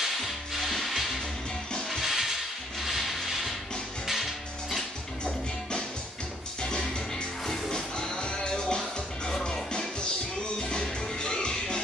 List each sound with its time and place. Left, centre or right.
0.0 s music: centre
1.9 s a sound: centre
4.1 s music: centre
5.2 s music: left